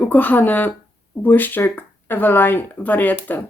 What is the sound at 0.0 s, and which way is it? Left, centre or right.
Speech, left.